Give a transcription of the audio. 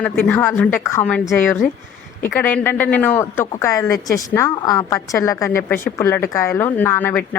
తినే వాళ్ళు ఉంటే కామెంట్ చేయుర్రి. ఇక్కడ ఏంటంటే నేను తొక్కుకాయలు తెచ్చేసిన పచ్చళ్ళకు అని చెప్పేసి పుల్లటికాయలు నానబెట్టిన.